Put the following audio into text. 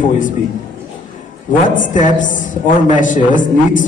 Before you speak. What steps or measures needs